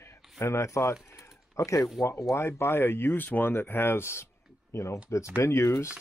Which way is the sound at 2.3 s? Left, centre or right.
Left.